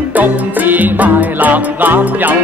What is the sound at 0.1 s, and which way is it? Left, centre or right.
Music, right.